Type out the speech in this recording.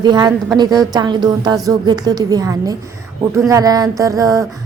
विहान पण इथं चांगली 2 तास झोप घेतली होती विहानने. उठून झाल्यानंतर.